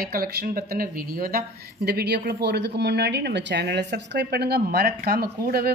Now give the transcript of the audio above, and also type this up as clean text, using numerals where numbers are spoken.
Collection பற்றின video தான். இந்த வீடியோக்குள்ளே போகிறதுக்கு முன்னாடி நம்ம சேனலை சப்ஸ்கிரைப் பண்ணுங்கள், மறக்காமல் கூடவே.